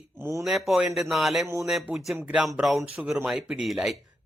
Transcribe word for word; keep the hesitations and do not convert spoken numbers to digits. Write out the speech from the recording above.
മൂന്ന് പോയിന്റ് നാല് മൂന്ന് പൂജ്യം ഗ്രാം ബ്രൗൺ ഷുഗറുമായി പിടിയിലായി.